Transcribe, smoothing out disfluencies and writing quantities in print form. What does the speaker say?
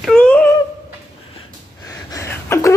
I'm gonna